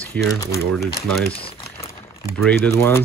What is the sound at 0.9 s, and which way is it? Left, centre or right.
Speech, centre.